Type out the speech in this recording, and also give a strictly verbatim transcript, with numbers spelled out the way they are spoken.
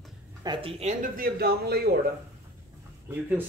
At the end of the abdominal aorta, you can